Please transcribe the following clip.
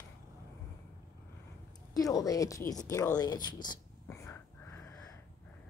Get all the itchies, get all the itchies.